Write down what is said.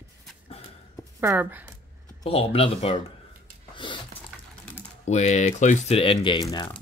Burb. Oh, another burb. We're close to the end game now.